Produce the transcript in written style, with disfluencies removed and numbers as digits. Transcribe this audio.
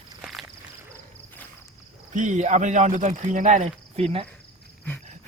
พี่เอาไปนอนดูตอนคืนยังได้เลยฟินนะ